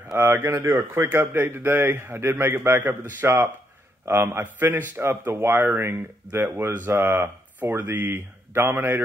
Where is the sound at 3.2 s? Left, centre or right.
Right.